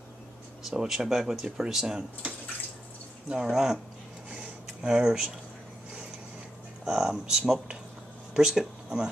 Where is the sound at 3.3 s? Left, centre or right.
Centre.